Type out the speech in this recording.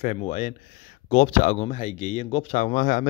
Fahmi waayeen goobta agoomaha ay geeyeen goobta agoomaha.